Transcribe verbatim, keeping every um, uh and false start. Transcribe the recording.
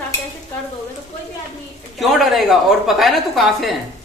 आप ऐसे कर दोगे तो कोई भी आदमी क्यों डरेगा? और पता है ना तू कहाँ से है?